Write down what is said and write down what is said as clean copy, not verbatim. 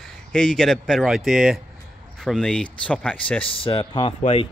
Here you get a better idea from the top access pathway.